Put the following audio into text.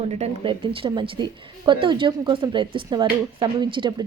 ఉండటానికి ప్రయత్నించడం మంచిది. కొత్త ఉద్యోగం కోసం ప్రయత్నిస్తున్న వారు సంభవించేటప్పుడు.